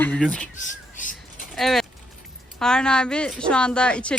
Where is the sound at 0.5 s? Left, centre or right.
Left.